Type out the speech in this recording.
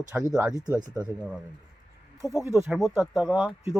자기들 아지트가 있었다 생각하면 돼. 폭포기도 잘못 땄다가 기도.